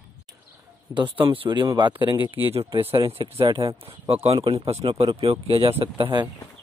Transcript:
दोस्तों, हम इस वीडियो में बात करेंगे कि ये जो ट्रेसर इंसेक्टिसाइड है वह कौन कौन सी फसलों पर उपयोग किया जा सकता है।